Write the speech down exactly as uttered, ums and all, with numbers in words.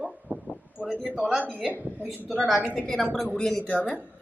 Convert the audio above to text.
করে দিয়ে তলা দিয়ে ওই সুতোটার আগে থেকে এরকম করে ঘুরিয়ে নিতে হবে।